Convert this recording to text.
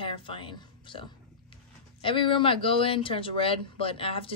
Terrifying. So every room I go in turns red, but I have to